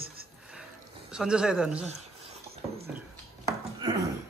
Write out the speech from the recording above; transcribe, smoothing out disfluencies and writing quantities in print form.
सन्चै छ यता हेर्नुहोस्।